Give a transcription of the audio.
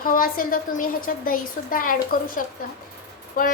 हवं असेल तर तुम्ही ह्याच्यात दहीसुद्धा ॲड करू शकता, पण.